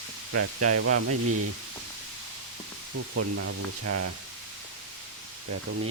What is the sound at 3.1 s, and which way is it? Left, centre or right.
Speech, right.